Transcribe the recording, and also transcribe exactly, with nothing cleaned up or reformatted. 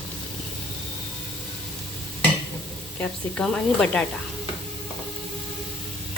Capsicum आणि बटाटा.